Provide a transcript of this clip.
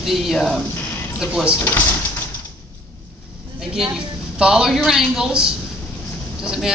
The blisters. Again, you follow your angles. Doesn't matter.